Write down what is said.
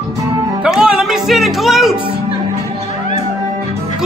Come on, let me see the glutes.